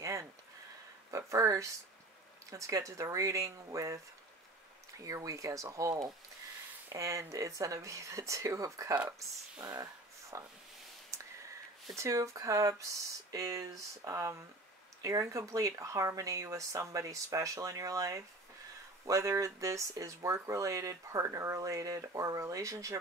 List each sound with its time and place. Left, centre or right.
1.1 s speech: right
11.1 s a sound: right
11.9 s speech: right